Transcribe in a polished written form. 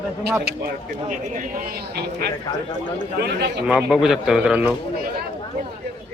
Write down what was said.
माप बघू शकता मित्रांनो.